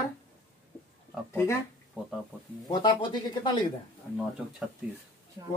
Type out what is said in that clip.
ठीक है। पोता पोती। पोता पोती के कितना लिख दे? 9 चौक 36।